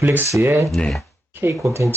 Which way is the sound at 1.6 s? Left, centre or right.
Right.